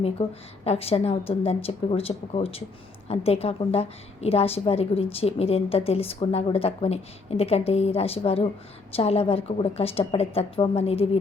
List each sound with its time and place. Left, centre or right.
0.0 s a woman's voice: left